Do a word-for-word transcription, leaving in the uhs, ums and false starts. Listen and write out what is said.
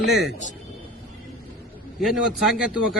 ಅಲ್ಲಿ ಏನು ಇವತ್ತು ಸಾಂಕೇತಿಕ.